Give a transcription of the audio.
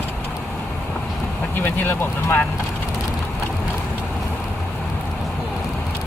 เมื่อกี้เป็นที่ระบบน้ำมัน โอ้โห